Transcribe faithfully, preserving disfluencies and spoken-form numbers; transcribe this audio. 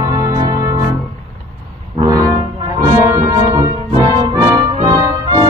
(no speech)